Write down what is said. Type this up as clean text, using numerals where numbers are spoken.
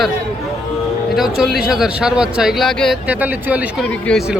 এটাও 40,000, ষাঁড় বাচ্চা। এগুলো আগে 43-44 করে বিক্রি হয়েছিল।